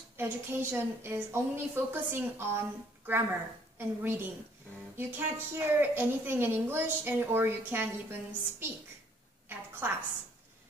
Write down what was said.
Education is only focusing on grammar and reading. You can't hear anything in English, or you can't even speak at class.